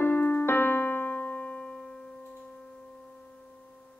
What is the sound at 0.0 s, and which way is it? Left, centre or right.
Keyboard, left.